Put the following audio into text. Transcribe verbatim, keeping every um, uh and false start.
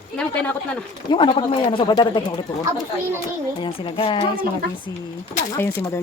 Namin pinakot na na. Yung ano, pag may ano, sobra, dadagdag niyo ulit doon. Abos ni na nini. Ayan sila guys, mga busy. Ayun si Mother.